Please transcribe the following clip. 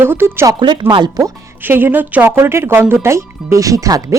যেহেতু চকোলেট মালপো, সেই জন্য চকোলেটের গন্ধটাই বেশি থাকবে।